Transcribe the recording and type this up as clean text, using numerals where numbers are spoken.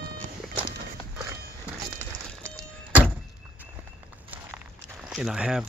And I have